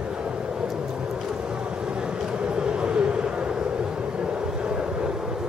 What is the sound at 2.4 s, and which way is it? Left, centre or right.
Vehicle, right.